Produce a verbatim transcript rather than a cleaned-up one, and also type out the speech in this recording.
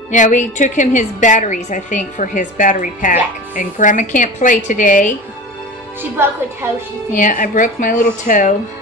Yeah, we took him his batteries, I think, for his battery pack. Yes. And Grandma can't play today. She broke her toe, she said. Yeah, I broke my little toe.